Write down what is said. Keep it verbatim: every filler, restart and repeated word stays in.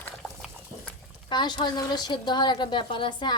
কারণ সজনাগুলো সেদ্ধ হওয়ার একটা ব্যাপার আছে।